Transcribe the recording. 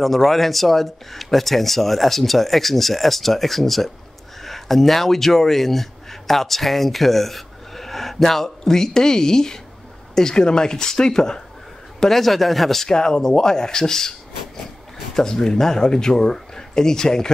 On the right-hand side, left-hand side, asymptote, x-intercept, asymptote, x-intercept. And now we draw in our tan curve. Now, the E is going to make it steeper, but as I don't have a scale on the y-axis, it doesn't really matter. I can draw any tan curve.